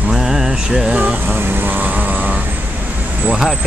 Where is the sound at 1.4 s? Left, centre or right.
Right.